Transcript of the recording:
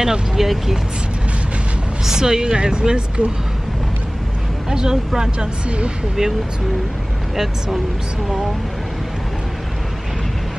End of the year gifts. So you guys, let's go. Let's just branch and see if we'll be able to get some small.